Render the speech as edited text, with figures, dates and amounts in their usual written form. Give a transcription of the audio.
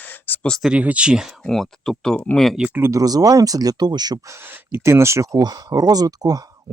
Спостерігачі. От. Тобто ми, як люди, розвиваємося для того, щоб йти на шляху розвитку.